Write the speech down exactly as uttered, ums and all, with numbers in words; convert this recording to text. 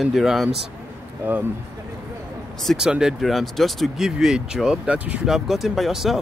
Dirhams, um, six hundred dirhams, just to give you a job that you should have gotten by yourself.